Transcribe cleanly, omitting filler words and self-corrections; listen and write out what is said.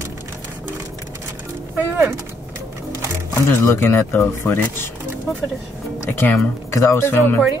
What are you doing? I'm just looking at the footage. What footage? The camera, because I was filming. Is it recording?